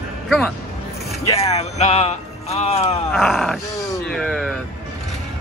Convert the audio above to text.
Come on. Yeah, nah. Ah, shit.